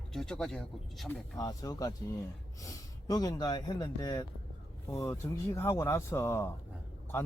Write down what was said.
저쪽까지 해갖고 300평. 아, 저거까지. 여기 이제 했는데, 정식하고 나서.